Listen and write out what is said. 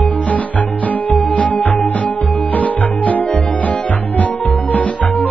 (no speech)